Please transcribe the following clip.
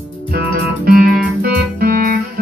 (no speech)